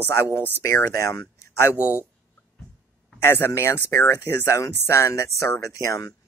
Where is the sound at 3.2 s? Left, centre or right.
Left.